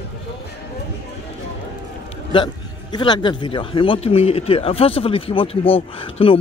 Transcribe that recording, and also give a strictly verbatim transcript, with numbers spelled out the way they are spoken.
Then, if you like that video, you want to me to, uh, first of all, if you want to more to know.